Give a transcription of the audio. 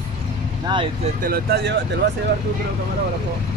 Nada, te lo vas a llevar tú, creo, camarógrafo.